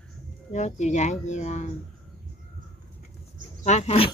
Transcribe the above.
Do chiều dài gì là 32.